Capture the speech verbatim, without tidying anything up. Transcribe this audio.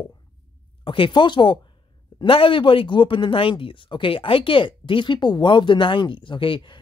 Okay, first of all, not everybody grew up in the nineties, okay? I get these people love the nineties, okay?